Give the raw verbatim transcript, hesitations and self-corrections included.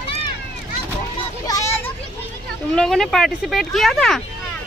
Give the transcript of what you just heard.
तुम लोगों ने पार्टिसिपेट किया था?